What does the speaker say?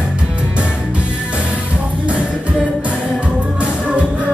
Walking with the dead man over my shoulder.